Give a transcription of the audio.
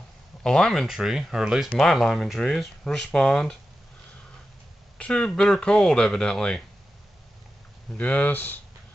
A lemon tree, or at least my lemon trees, respond to bitter cold, evidently. Yes.